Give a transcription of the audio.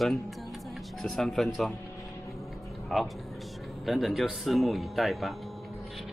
13分钟，好，等等就拭目以待吧。